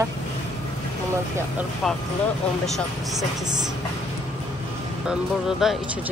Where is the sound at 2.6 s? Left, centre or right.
Centre.